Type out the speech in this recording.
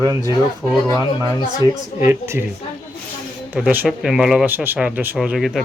70419683। তো দর্শক, প্রেম ভালোবাসা সাহায্য সহযোগিতা।